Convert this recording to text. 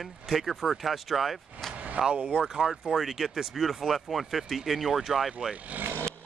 Take her for a test drive. I will work hard for you to get this beautiful F-150 in your driveway.